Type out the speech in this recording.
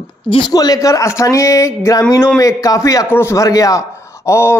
जिसको लेकर स्थानीय ग्रामीणों में काफ़ी आक्रोश भर गया और।